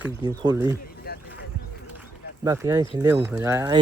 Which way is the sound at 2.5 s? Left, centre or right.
Centre.